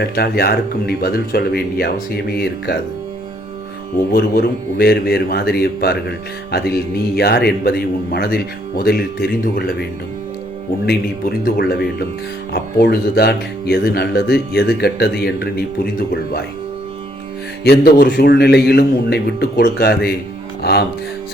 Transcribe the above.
கேட்டால் யாருக்கும் நீ பதில் சொல்ல வேண்டிய அவசியமே இருக்காது. ஒவ்வொருவரும் வேறு வேறு மாதிரி இருப்பார்கள். அதில் நீ யார் என்பதை உன் மனதில் முதலில் தெரிந்து கொள்ள வேண்டும். உன்னை நீ புரிந்து கொள்ள வேண்டும். அப்பொழுதுதான் எது நல்லது எது கெட்டது என்று நீ புரிந்து கொள்வாய். எந்த ஒரு சூழ்நிலையிலும் உன்னை விட்டு கொடுக்காதே. ஆம்.